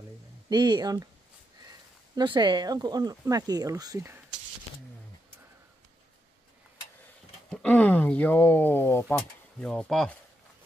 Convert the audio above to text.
Niin on. No se on, kun on mäki ollut siinä. Joopa, joopa.